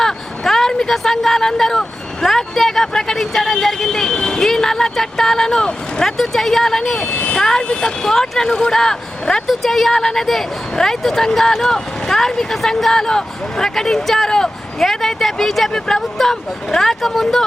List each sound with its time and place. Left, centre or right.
0.0 s vehicle: centre
2.2 s speech: centre
7.0 s speech: left
7.3 s speech: centre